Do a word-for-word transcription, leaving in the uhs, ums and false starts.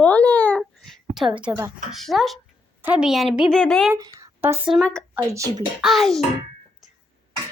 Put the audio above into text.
Oğlum. Tabii tabii arkadaşlar. Tabii yani bir bebeğe bastırmak acı bir. Ay.